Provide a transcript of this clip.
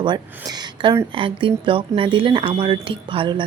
কারণ একদিন ব্লগ না দিলে না আমারও ঠিক ভালো লাগে।